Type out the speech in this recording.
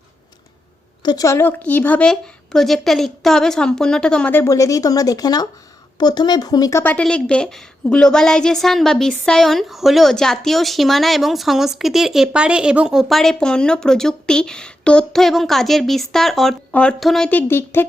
তো চলো, কীভাবে প্রজেক্টটা লিখতে হবে সম্পূর্ণটা তোমাদের বলে দিই, তোমরা দেখে নাও। প্রথমে ভূমিকা পাঠে লিখবে, গ্লোবালাইজেশান বা বিশ্বায়ন হলো জাতীয় সীমানা এবং সংস্কৃতির এপারে এবং ওপারে পণ্য, প্রযুক্তি, তথ্য এবং কাজের বিস্তার। অর্থনৈতিক দিক থেকে।